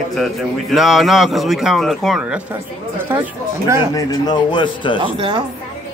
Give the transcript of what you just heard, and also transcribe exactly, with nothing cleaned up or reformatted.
Touching. We just No, no, because we count in the corner. That's touching. That's touching. I'm down. We just need to know what's touching. I'm down.